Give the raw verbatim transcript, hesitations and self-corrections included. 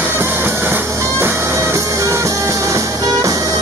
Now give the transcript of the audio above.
(no speech)